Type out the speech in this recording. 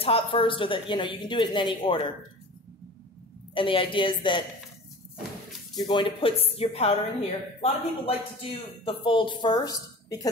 Top first, or the, you know, you can do it in any order. And the idea is that you're going to put your powder in here. A lot of people like to do the fold first because